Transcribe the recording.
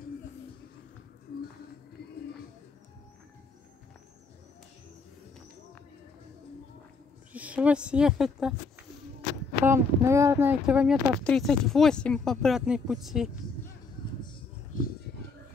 Пришлось ехать-то там, наверное, километров 38 по обратной пути.